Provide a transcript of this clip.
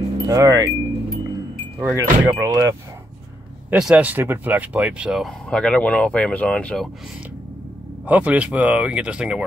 Alright, we're gonna stick up the lift. It's that stupid Flexpipe, so I got it one off Amazon, so hopefully this we can get this thing to work.